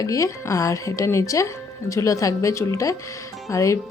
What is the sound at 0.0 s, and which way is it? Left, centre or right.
A woman's voice, left.